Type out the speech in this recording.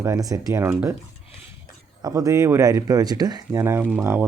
അതിനെ സെറ്റ് ചെയ്യാനുണ്ട്. അപ്പോൾ ഇതേ ഒരു അരിപ്പ വെച്ചിട്ട് ഞാൻ ആ മാവ്.